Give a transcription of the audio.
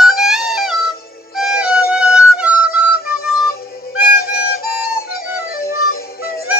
(no speech)